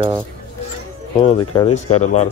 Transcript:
Y'all. Holy crap, they just got a lot of